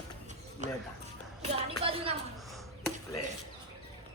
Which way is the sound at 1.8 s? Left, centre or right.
Centre.